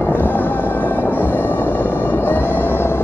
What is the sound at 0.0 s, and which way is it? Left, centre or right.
Music, left.